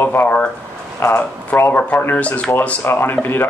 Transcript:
of our partners, as well as on NVIDIA.